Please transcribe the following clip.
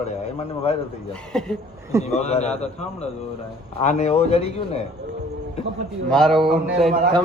એમાં વાયરલ થઈ જાય. આ તો ઠામડા દોરાય. આને એવો જડી ગયું ને. મારો.